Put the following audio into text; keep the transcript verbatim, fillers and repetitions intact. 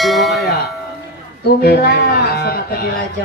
Tumila sama kedilajang.